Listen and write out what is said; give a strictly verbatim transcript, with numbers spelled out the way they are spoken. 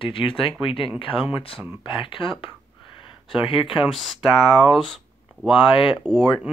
Did you think we didn't come with some backup? So here comes Styles, Wyatt, Orton.